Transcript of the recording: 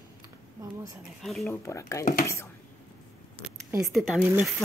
Vamos a dejarlo por acá en el piso. Este también me